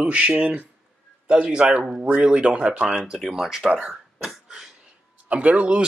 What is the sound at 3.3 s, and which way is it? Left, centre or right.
Speech, centre.